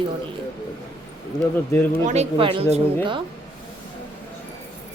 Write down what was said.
Only. এগুলো আমরা 1.5 ভরিতে অনেক পার্ল করেছিলাম আগে। ঝুমকা।